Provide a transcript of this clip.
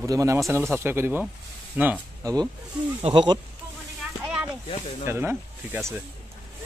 মানে আমাৰ চেনেলটো ছাবস্ক্ৰাইব কৰি দিব ন বাবু। ঘৰ ক'ত? ইয়াতে না, ঠিক আছে।